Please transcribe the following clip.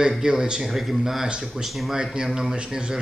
Человек делает синхрогимнастику, снимает нервно-мышечный